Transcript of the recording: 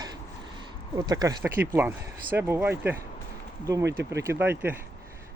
От такий план. Все, бувайте, думайте, прикидайте.